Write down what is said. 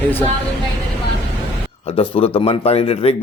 હાલ તો સુરત મનપાની ઇલેક્ટ્રિક.